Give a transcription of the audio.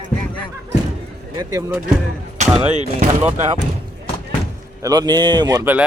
ยังเหลือเต็มรถอยู่เลย แล้วอีกหนึ่งคันรถนะครับ แต่รถนี้หมดไปแล้ว